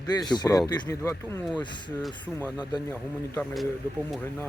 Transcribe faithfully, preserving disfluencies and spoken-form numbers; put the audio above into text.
Десь Всю правду. Тижні два тому ось е, сума надання гуманітарної допомоги.